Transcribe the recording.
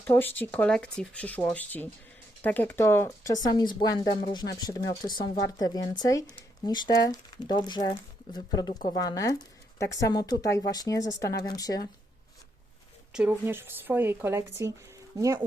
Wartości kolekcji w przyszłości. Tak jak to czasami z błędem różne przedmioty są warte więcej niż te dobrze wyprodukowane. Tak samo tutaj właśnie zastanawiam się, czy również w swojej kolekcji nie